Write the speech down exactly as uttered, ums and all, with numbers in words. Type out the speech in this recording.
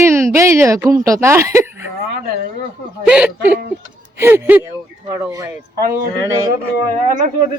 બે જવાય ઘૂમટો તા. એવું થોડું હોય. રોટલી વાળા આ નથી.